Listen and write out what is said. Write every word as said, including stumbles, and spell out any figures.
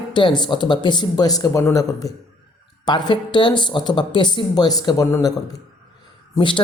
Tense অথবা passive ভয়েসকে বর্ণনা করবে। পারফেক্ট টেন্স অথবা পেসিভ ভয়েসকে বর্ণনা করবে। মিস্টার।